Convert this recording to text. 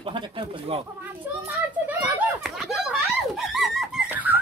वहाँ चक्कर पर आओ।